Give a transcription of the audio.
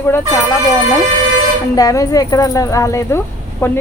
కూడా చాలా బాగున్నాయి. అండ్ డ్యామేజ్ ఎక్కడ రాలేదు. కొన్ని.